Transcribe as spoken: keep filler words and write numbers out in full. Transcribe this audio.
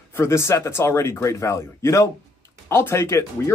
For this set that's already great value. You know, I'll take it. We